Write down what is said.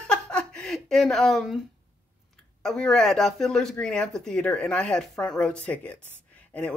We were at Fiddler's Green Amphitheater, and I had front row tickets, and it